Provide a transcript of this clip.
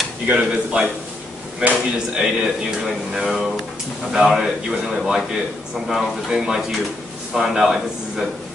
You go to visit, like, maybe if you just ate it and you didn't really know about it, you wouldn't really like it sometimes. But then, like, you find out, like, this is a